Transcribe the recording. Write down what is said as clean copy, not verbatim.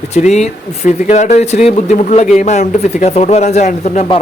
ഇച്ചിരി ഫിസിക്കലായിട്ട് ഇച്ചിരി ബുദ്ധിമുട്ടുള്ള ഗെയിം ആയതുകൊണ്ട് ഫിസിക്കൽ അസോൾട്ട് വരാൻ ചാൻസ് ഉണ്ട് ഞാൻ.